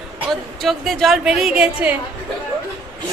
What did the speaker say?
ও চোখ দিয়ে জল বেরিয়ে গেছে।